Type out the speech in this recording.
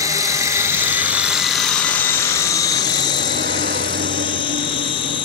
(no speech)